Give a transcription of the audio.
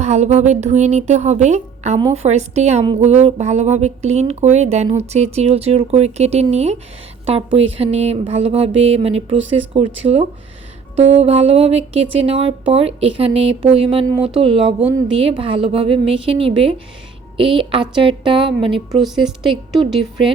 ভালোভাবে ধুয়ে নিতে হবে। আম্মু ফার্স্টেই আমগুলো ভালোভাবে ক্লিন করে দেন হচ্ছে চিরল চিরল করে কেটে নিয়ে তারপর এখানে ভালোভাবে মানে প্রসেস করছিল। তো ভালোভাবে কেচে নেওয়ার পর এখানে পরিমাণ মতো লবণ দিয়ে ভালোভাবে মেখে নিবে। এই আচারটা মানে প্রসেসটা একটু ডিফারেন্ট।